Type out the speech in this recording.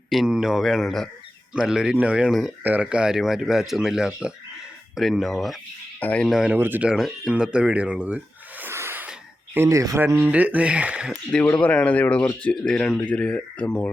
ഇന്നോവയാണ് കേട്ടോ. നല്ലൊരു ഇന്നോവയാണ്, വേറെ കാര്യമായിട്ട് പാച്ചൊന്നും ഇല്ലാത്ത ഒരു ഇന്നോവ. ആ ഇന്നോവനെ കുറിച്ചിട്ടാണ് ഇന്നത്തെ വീഡിയോയിലുള്ളത്. ഇതിന്റെ ഫ്രണ്ട് ഇവിടെ പറയുകയാണെങ്കിൽ ഇവിടെ കുറച്ച് രണ്ട് ചെറിയ സംഭവങ്ങൾ.